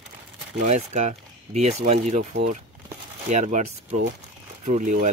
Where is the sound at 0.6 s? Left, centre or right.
Right.